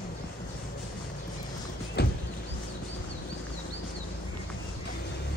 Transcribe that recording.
(no speech)